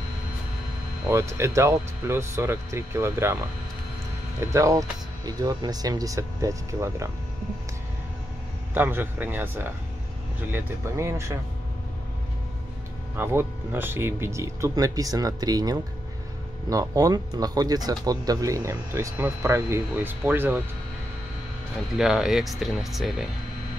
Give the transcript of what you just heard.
Вот Adult плюс 43 килограмма. Adult идет на 75 килограмм. Там же хранятся жилеты поменьше. А вот наш EBD. Тут написано тренинг, но он находится под давлением. То есть мы вправе его использовать для экстренных целей.